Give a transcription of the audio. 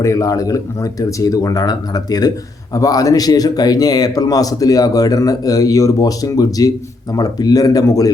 ഉൾപ്പെടെയുള്ള ആളുകൾ മോണിറ്റർ ചെയ്തുകൊണ്ടാണ് നടത്തിയത്. അപ്പോൾ അതിനുശേഷം കഴിഞ്ഞ ഏപ്രിൽ മാസത്തിൽ ആ ഗർഡറിന് ഈ ഒരു ബോസ്റ്റിംഗ് ബ്രിഡ്ജ് നമ്മളെ പില്ലറിന്റെ മുകളിൽ